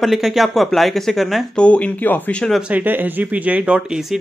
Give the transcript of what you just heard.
पर लिखा है कि आपको अप्लाई कैसे करना है, तो इनकी ऑफिशियल वेबसाइट है sgpgi.ac।